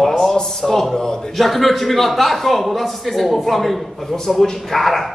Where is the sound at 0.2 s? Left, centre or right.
Centre.